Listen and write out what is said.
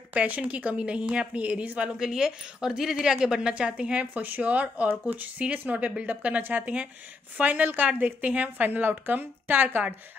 Passion की कमी नहीं है अपनी एरीज वालों के लिए और धीरे धीरे आगे बढ़ना चाहते हैं फॉर श्योर, और कुछ सीरियस नोट पे बिल्डअप करना चाहते हैं। फाइनल कार्ड देखते हैं, final outcome, star card.